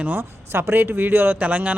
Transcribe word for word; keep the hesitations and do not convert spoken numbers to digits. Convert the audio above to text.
నేను సపరేట్ వీడియోలో తెలంగాణ.